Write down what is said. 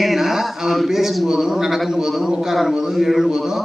ஏன்னா அவர் பேசும்போதும் நடக்கும் போதும் உட்காரும் போதும் எழும்போதும்.